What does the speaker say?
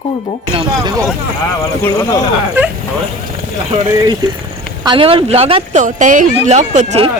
করব। আমি আবার ব্লগার তো, তাই ব্লগ করছি।